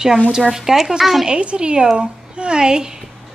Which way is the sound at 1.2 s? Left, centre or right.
Right.